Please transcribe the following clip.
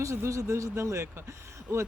Дуже, дуже, дуже далеко. От.